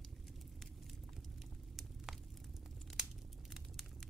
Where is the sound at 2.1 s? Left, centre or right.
Centre.